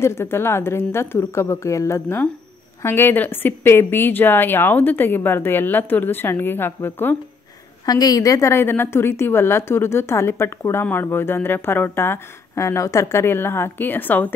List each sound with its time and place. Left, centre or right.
0.0 s a woman's voice: left
7.8 s a woman's voice: left